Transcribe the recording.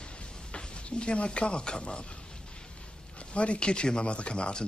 Didn't hear my car come up. Why did Kitty and my mother come out and